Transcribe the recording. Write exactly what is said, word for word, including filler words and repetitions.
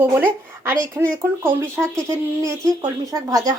বলে। আর এখানে দেখুন কলমি শাক কেটে নিয়েছি, কলমি শাক ভাজা।